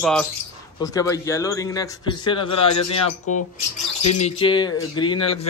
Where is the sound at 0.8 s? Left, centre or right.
Centre.